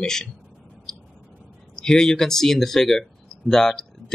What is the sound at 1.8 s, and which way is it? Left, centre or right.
Speech, centre.